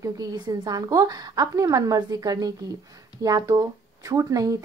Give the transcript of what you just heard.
क्योंकि इस इंसान को अपनी मनमर्जी करने की या तो छूट नहीं।